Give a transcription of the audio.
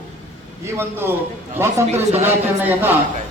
ಈ ಒಂದು ಸ್ವಾತಂತ್ರ್ಯ ದಿನಾಚರಣೆಯನ್ನ.